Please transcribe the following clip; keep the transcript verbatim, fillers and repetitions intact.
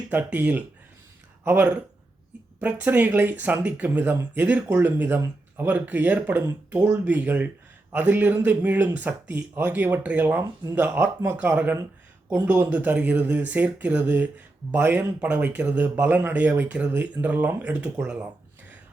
தட்டியில் அவர் பிரச்சனைகளை சந்திக்கும் விதம், எதிர்கொள்ளும் விதம், அவருக்கு ஏற்படும் தோல்விகள், அதிலிருந்து மீளும் சக்தி ஆகியவற்றையெல்லாம் இந்த ஆத்மகாரகன் கொண்டு வந்து தருகிறது, சேர்க்கிறது, பயன்பட வைக்கிறது, பலனடைய வைக்கிறது என்றெல்லாம் எடுத்துக்கொள்ளலாம்.